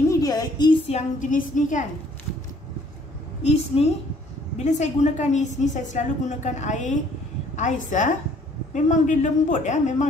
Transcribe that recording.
Ini dia yeast yang jenis ni kan. Yeast ni, bila saya gunakan yeast ni, saya selalu gunakan air ais ah. Memang dia lembut ya, memang.